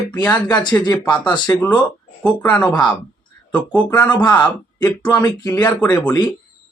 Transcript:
পেঁয়াজ গাছে যে পাতা সেগুলো কোঁকড়ানো ভাব। তো কোঁকড়ানো ভাব একটু আমি ক্লিয়ার করে বলি।